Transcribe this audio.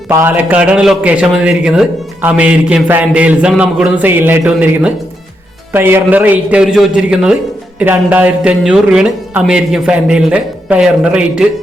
പാലക്കാടാണ് ലൊക്കേഷൻ വന്നിരിക്കുന്നത്. അമേരിക്കൻ ഫാൻറ്റെയിൽസ് ആണ് നമുക്കിവിടുന്ന് സെയിലിനായിട്ട് വന്നിരിക്കുന്നത്. പെയറിന്റെ റേറ്റ് അവർ ചോദിച്ചിരിക്കുന്നത് 2500 രൂപയാണ്. American ഫാൻറ്റെയിലിന്റെ പെയറിന്റെ rate.